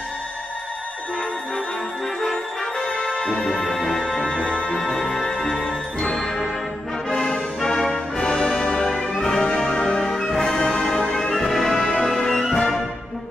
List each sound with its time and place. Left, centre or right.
2.8 s music: centre
3.4 s music: centre
4.7 s organ: centre
7.1 s music: centre
9.9 s orchestra: centre
11.3 s music: centre